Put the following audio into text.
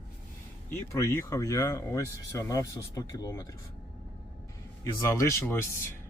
І проїхав я ось всього-навсього 100 кілометрів. І залишилось.